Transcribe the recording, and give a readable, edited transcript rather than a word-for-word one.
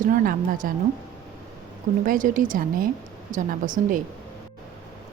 নাম নাজানো, কোনোবাই যদি জানে জনাবচোন দেই।